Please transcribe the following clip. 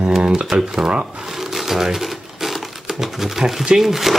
And open her up. So open the packaging.